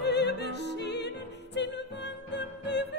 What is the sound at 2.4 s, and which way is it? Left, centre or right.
Music, left.